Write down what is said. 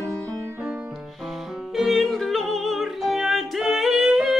In gloria Dei.